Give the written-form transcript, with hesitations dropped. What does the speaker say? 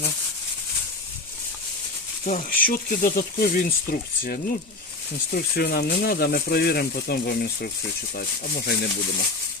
Так, щётки додаткові, інструкція. Ну, інструкцію нам не треба, ми провіримо, потім будемо інструкцію читати. А може, й не будемо.